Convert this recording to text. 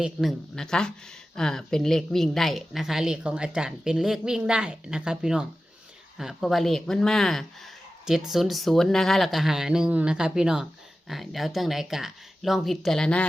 ข 1 นะคะ เป็นเลขวิ่งได้นะคะ เลขของอาจารย์เป็นเลขวิ่งได้นะคะ พี่น้อง เพราะว่าเลขมันมา 700 นะคะ แล้วก็51 นะคะ พี่น้อง เดี๋ยวจังไดกะลองพิจารณา